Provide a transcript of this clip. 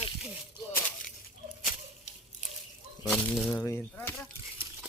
Ano na rin.